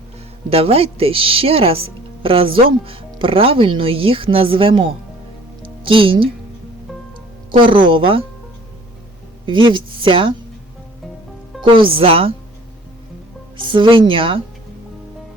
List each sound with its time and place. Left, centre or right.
0.5 s speech: centre
7.5 s speech: centre
9.5 s speech: centre
11.6 s speech: centre
13.6 s speech: centre